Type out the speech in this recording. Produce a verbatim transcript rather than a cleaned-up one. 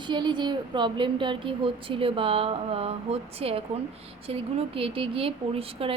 Initially যে প্রবলেমটা আর কি হচ্ছিলো বা হচ্ছে এখন, সেগুলো কেটে গিয়ে পরিষ্কার।